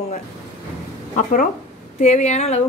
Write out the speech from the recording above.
அப்புறம் தேவையான அளவு.